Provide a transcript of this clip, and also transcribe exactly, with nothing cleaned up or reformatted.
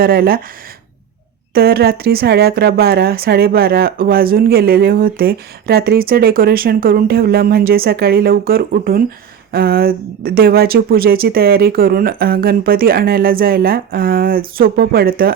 करायला. तर रात्री साडे अकरा, बारा, साडेबारा वाजून गेलेले होते. रात्रीचं डेकोरेशन करून ठेवलं म्हणजे सकाळी लवकर उठून देवाची पूजेची तयारी करून गणपती आणायला जायला सोपं पडतं.